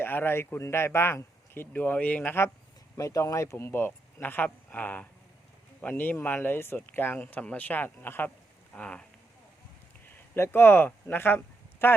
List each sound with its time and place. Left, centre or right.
0.0 s speech: left
3.0 s speech: left
8.7 s speech: centre
10.3 s speech: left